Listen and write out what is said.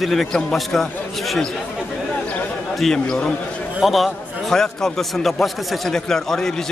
Dilemekten başka hiçbir şey diyemiyorum. Ama hayat kavgasında başka seçenekler arayabilecek.